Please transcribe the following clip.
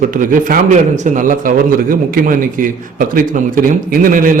பெற்றிருக்கு. ஃபேமிலி ஆடியன்ஸை நல்லா கவர்ந்துருக்கு. முக்கியமாக இன்னைக்கு பக்ரீத் நமக்கு தெரியும். இந்த நிலையில்.